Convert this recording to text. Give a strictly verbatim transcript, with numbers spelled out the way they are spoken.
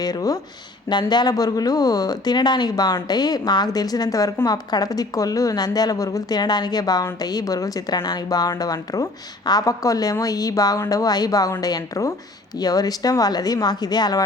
వేరు. నంద్యాల బొరుగులు తినడానికి బాగుంటాయి. మాకు తెలిసినంత వరకు మా కడప దిక్కోళ్ళు నంద్యాల బొరుగులు తినడానికే బాగుంటాయి, బొరుగులు చిత్రాన్నానికి బాగుండవు అంటారు. ఆ పక్క వాళ్ళేమో ఈ బాగుండవు అవి బాగుండవు అంటారు. ఎవరిష్టం వాళ్ళది, మాకు ఇదే అలవాటు.